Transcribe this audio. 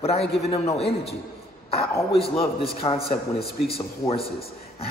But I ain't giving them no energy. I always love this concept when it speaks of horses.